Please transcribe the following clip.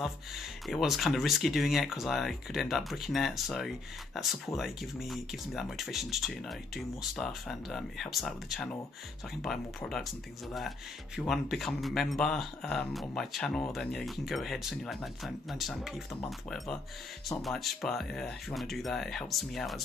It was kind of risky doing it because I could end up bricking it. So that support that you give me gives me that motivation to do more stuff, and it helps out with the channel so I can buy more products and things like that. If you want to become a member on my channel, then yeah, you can go ahead. It's only like 99p for the month, whatever. It's not much, but yeah, if you want to do that, it helps me out as